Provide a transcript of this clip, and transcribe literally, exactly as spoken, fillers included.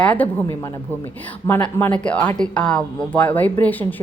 వేద భూమి మన భూమి. మన మనకి వాటి ఆ వైబ్రేషన్స్.